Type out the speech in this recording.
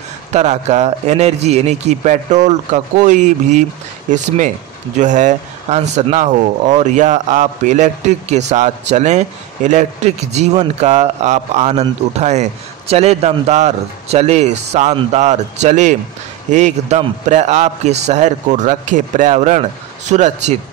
तरह का एनर्जी यानी कि पेट्रोल का कोई भी इसमें जो है अंश ना हो और या आप इलेक्ट्रिक के साथ चलें, इलेक्ट्रिक जीवन का आप आनंद उठाएं। चले दमदार, चले शानदार, चले एकदम आपके शहर को रखे पर्यावरण सुरक्षित।